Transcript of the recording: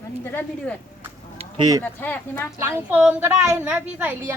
มันจะได้ไม่เดือด ที่ กระแทกใช่ไหม ลังโฟมก็ได้เห็นไหมพี่ใส่เรียง